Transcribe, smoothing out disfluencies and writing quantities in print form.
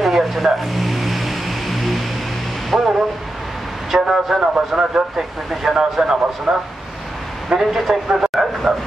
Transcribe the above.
Niyetine. Buyurun cenaze namazına, dört tekbirli cenaze namazına. Birinci tekbirde Ekber.